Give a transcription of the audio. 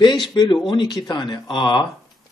5 bölü 12 tane A.